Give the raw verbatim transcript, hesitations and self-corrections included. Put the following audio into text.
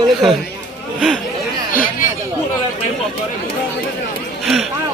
พูดอะไรไปบอกตัวได้หมด